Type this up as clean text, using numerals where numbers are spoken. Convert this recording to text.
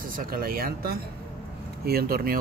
Se saca la llanta y un tornillo.